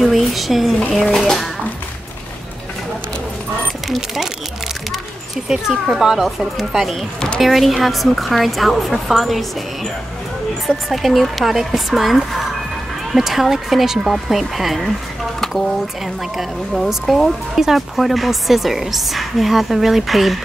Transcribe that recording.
Graduation area. It's a confetti. $2.50 per bottle for the confetti. They already have some cards out for Father's Day. This looks like a new product this month. Metallic finish ballpoint pen. Gold and like a rose gold. These are portable scissors. They have a really pretty